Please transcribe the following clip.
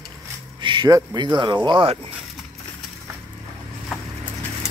Shit, we got a lot.